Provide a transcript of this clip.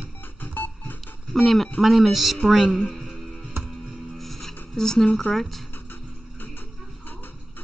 My name is Spring. Is this name correct?